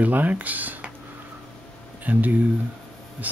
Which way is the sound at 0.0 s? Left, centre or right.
Right.